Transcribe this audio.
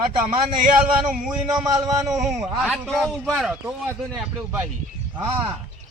તમારે નહીં હાલવાનું, હું ઇનામ હાલવાનું હું. આ હા, તો ઉભા રહો, તો વાંધો નહીં, આપણે ઉભા છીએ. હા.